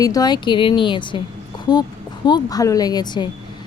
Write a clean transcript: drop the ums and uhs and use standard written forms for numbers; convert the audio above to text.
হৃদয় কেড়ে নিয়েছে। খুব খুব ভালো লেগেছে।